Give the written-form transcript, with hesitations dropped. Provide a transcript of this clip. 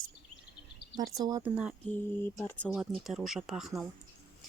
Bardzo ładna i bardzo ładnie te róże pachną.